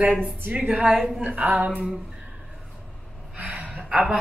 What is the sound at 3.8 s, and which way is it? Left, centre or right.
Speech, centre.